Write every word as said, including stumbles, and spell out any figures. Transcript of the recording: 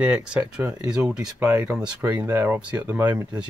et cetera is all displayed on the screen there. Obviously at the moment, as